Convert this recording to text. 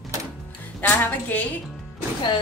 Now I have a gate because